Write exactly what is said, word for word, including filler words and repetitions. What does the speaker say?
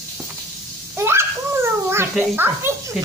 Aku belum Dedek. Papi.